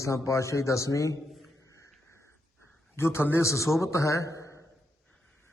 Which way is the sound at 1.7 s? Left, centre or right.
Left.